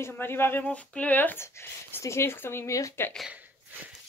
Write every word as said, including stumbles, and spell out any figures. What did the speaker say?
Maar die waren helemaal verkleurd. Dus die geef ik dan niet meer. Kijk.